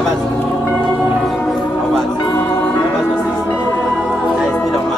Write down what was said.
Awubazi. Awubazi. Awubazi nosisi. Naye still.